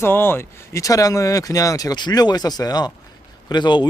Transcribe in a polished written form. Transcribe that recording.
이 차량을 그냥 제가 주려고 했었어요. 그래서.